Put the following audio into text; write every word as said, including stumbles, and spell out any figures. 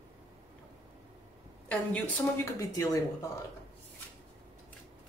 And you, some of you could be dealing with that.